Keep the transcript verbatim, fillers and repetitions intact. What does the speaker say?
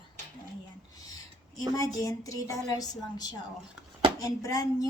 Ayan. Imagine, three dollars lang siya, oh. And brand new.